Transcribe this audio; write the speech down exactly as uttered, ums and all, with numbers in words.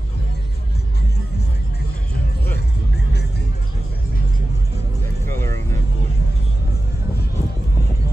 That color on that boy.